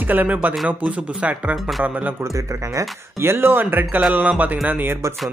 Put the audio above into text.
கலருமே பார்த்தீங்கன்னா புதுசு புதுசாக அட்ராக்ட் பண்ணுற மாதிரிலாம் கொடுத்துட்டு இருக்காங்க. Yellow and red கலர்லாம் பார்த்தீங்கன்னா இந்த இயர்பட்ஸ்.